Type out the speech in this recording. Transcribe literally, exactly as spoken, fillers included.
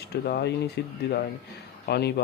ইষ্টদায়িনী সিদ্ধিদায়িনী। অনিবা।